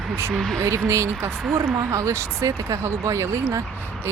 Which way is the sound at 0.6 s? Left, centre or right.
Right.